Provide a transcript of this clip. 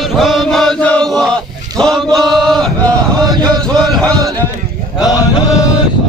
صباح بهاجت والحالي.